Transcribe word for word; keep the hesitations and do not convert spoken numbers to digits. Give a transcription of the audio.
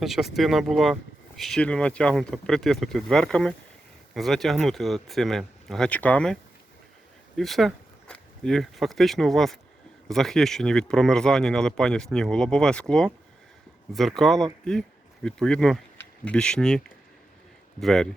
Частина була щільно натягнута, притиснути дверками, затягнути цими гачками і все. І фактично у вас захищені від промерзання і налипання снігу лобове скло, дзеркала і, відповідно, бічні двері.